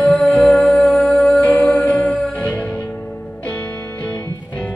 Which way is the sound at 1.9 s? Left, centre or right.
Left.